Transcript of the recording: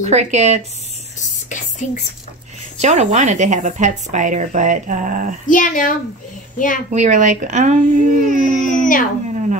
Crickets. Disgusting. Jonah wanted to have a pet spider, but Yeah, no. Yeah. We were like, No. I don't know.